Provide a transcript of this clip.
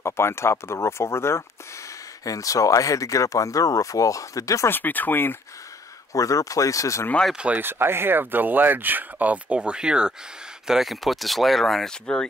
Up on top of the roof over there. And so I had to get up on their roof. Well, the difference between where their place is and my place, I have the ledge of over here that I can put this ladder on. It's very